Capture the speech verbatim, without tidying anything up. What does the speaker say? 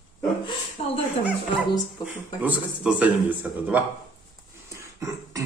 Ale daj tam už a lusk potom. Lusk sto sedemdesiatdva.